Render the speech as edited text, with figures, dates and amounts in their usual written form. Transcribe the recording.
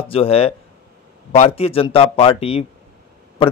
जो है भारतीय जनता पार्टी।